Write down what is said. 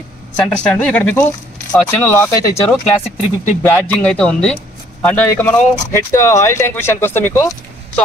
Centre stand ఇక్కడ మీకు చిన్న లాక్ అయితే ఇచ్చారు. క్లాసిక్ 350 బ్యాడ్జింగ్ అయితే ఉంది. అండ్ ఇక మనం head oil tank విషయానికి వస్తే మీకు సో